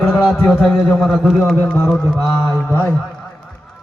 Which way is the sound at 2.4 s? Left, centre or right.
Left.